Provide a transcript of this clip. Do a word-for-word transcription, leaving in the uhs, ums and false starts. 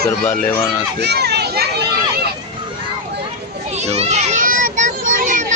ગરબા લેવાના છે. જો.